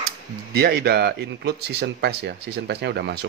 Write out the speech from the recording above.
Dia udah include season pass ya, season passnya udah masuk.